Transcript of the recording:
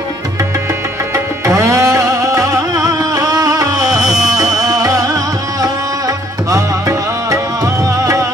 (no speech)